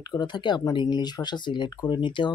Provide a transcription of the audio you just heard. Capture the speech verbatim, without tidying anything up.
করা থাকে, আপনার ইংলিশ ভাষা সিলেক্ট করে নিতে হবে।